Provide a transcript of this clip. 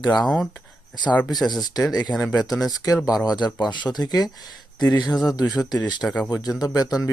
Ground service assistant, এখানে বেতন scale 12,500 থেকে 30,230 টাকা পর্যন্ত বেতন।